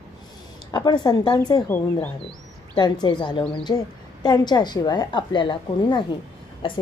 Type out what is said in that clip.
आपण संतांचे होऊन राहावे. त्यांचे झालो म्हणजे त्यांच्याशिवाय आपल्याला कोणी नाही असे.